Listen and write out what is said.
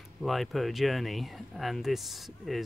LiPo journey, and this is